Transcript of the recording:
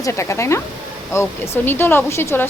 টাকা, তাই না? ওকে, সো নিতে হলে অবশ্যই চলে।